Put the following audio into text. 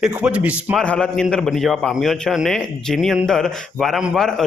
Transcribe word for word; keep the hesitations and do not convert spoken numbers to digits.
એ ખૂબ જ બિસ્માર હાલતની અંદર બની જવા પામ્યો છે અને જેની અંદર વારંવાર.